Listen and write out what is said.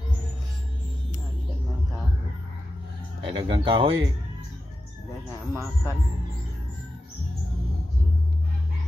Dagang kahoy. Ay dagang kahoy. Dagang makan.